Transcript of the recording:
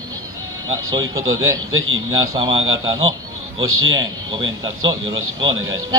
そういうことで、ぜひ皆様方のご支援、ご鞭撻をよろしくお願いします。